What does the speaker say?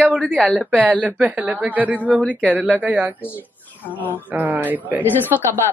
क्या बोल रही थी? एलेपे एलेपे एलेपे कर रही थी। मैं बोली केरला का यहाँ के। हाँ, एक This is for kebab.